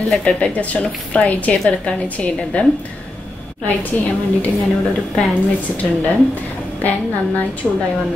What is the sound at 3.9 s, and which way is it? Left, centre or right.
Speech, left.